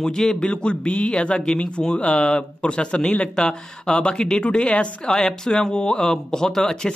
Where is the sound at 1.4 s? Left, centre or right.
Centre.